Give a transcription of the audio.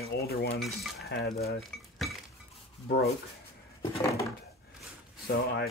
Older ones had broke, and so I